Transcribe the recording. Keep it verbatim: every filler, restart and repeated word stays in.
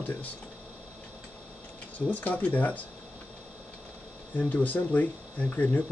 Is. So let's copy that into assembly and create a new